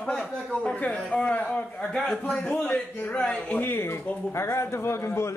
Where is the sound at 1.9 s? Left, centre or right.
Centre.